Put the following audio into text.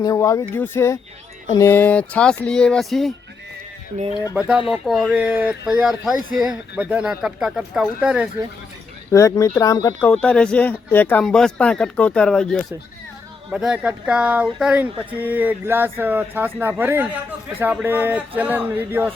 એવું આવી ગયું છે અને છાશ લઈ આવ્યા છીએ અને બધા લોકો હવે તૈયાર થાય છે. બધાના કટકા કટકા ઉતારે છે. તો એક મિત્ર આમ કટકા ઉતારે છે, એક આમ બસ પાસે કટકા ઉતારવા ગયો છે. બધા કટકા ઉતારીને પછી ગ્લાસ છાશના ભરીને પછી આપણે ચેલેન્જ વિડીયો.